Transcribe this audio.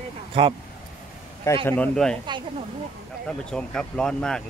ครับ ใกล้ถนนด้วย ใกล้ถนนด้วย ครับท่านผู้ชมครับร้อนมาก